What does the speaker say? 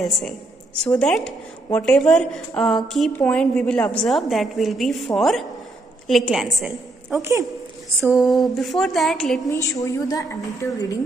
Cell, so that whatever key point we will observe, that will be for Leclanche cell. Okay, so before that, let me show you the ammeter reading.